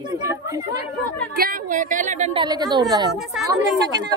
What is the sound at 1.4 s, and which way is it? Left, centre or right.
A woman's voice, right.